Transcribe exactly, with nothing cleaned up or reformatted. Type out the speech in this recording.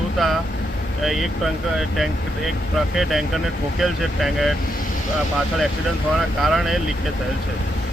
જોતા એક ટ્રંક ટેન્ક એક ટ્રકે ટેન્કરને ઠોકેલ છે. ટેન્ક પાછળ એક્સિડન્ટ થવાના કારણે લીકેજ થયેલ છે.